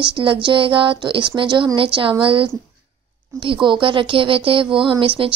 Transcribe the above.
लग जाएगा तो इसमें जो हमने चावल भिगो कर रखे हुए थे वो हम इसमें।